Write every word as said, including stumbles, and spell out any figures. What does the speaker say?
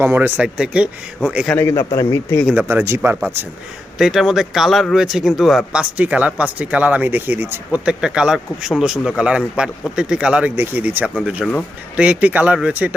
কোমরের সাইড থেকে এবং এখানে কিন্তু আপনারা মিড থেকে কিন্তু আপনারা জিপার পাচ্ছেন। তো এটার মধ্যে কালার রয়েছে কিন্তু পাঁচটি কালার, পাঁচটি কালার আমি দেখিয়ে দিচ্ছি। প্রত্যেকটা কালার খুব সুন্দর সুন্দর কালার, আমি প্রত্যেকটি কালার দেখিয়ে দিচ্ছি আপনাদের জন্য। তো একটি কালার রয়েছে, এটা।